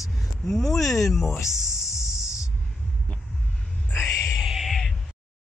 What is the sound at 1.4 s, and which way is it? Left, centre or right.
Music, left.